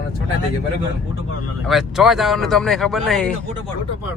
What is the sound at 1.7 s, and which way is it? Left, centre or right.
Speech, centre.